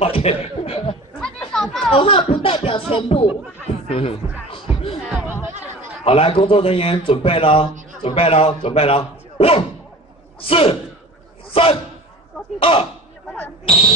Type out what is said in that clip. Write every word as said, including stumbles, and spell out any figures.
口号不代表全部。好，来，工作人员准备喽，准备喽，准备喽，五、四、三、二。